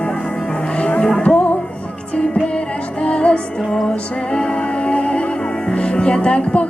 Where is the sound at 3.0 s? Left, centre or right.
Left.